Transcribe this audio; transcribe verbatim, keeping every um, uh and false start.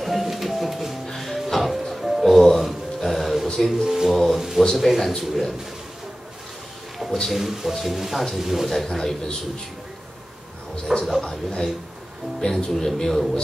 好，我呃，我先我我是卑南族人。我前我前大前天我才看到一份数据，啊，我才知道啊，原来卑南族人没有我。